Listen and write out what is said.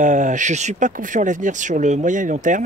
Je suis pas confiant à l'avenir sur le moyen et long terme.